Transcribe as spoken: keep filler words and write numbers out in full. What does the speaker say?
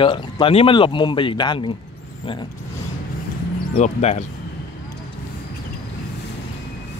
อะตอนนี้มันหลบมุมไปอีกด้านหนึ่งนะ หลบแดด